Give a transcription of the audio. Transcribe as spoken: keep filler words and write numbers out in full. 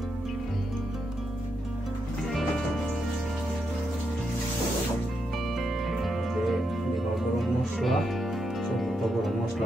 দিবা গরম মশলা, স্বল্প গরম মশলা।